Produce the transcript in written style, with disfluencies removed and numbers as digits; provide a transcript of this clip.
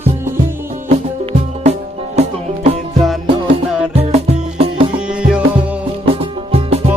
তুমি জানো না রে প্রিয়।